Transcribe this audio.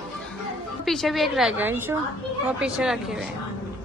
पीछे भी एक रह गया अंशु, वो पीछे रखे हुए हैं।